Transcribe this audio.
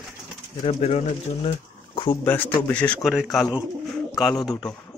এরা বেরোনোর জন্য খুব ব্যস্ত, বিশেষ করে কালো কালো দুটো।